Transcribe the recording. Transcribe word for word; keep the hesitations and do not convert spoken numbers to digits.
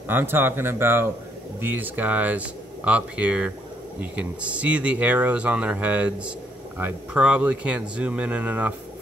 I'm talking about these guys up here. You can see the arrows on their heads. I probably can't zoom in enough.